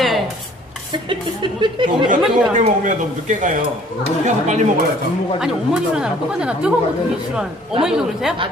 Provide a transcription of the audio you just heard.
우리가 뜨겁게 먹으면 너무 늦게 가요. 식혀서 빨리 먹어야죠. 아니, 어머님이랑 나랑 똑같네. 나 뜨거운 거 되게 싫어하는. 어머님도 그러세요?